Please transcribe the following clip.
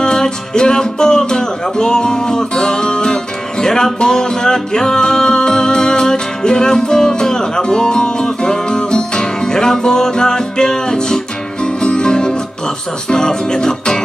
И работа, работа, и работа опять, и работа, работа, и работа опять. Плавсостав — это.